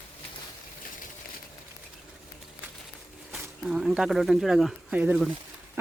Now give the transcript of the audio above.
ఇంకా అక్కడ ఒకటి చూడగా ఎదురుగుండా.